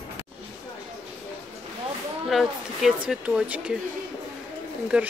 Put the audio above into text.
Нравятся такие цветочки.